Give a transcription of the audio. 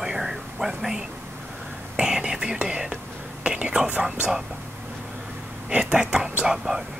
Here with me. And if you did, can you go thumbs up? Hit that thumbs up button.